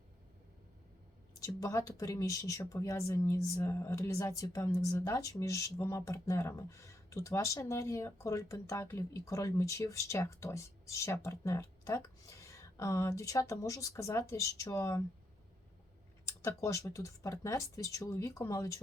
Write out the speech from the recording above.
Чи багато переміщень, що пов'язані з реалізацією певних задач між двома партнерами. Тут ваша енергія, король пентаклів, і король мечів, ще хтось, ще партнер. Так? Дівчата, можу сказати, що також ви тут в партнерстві з чоловіком, але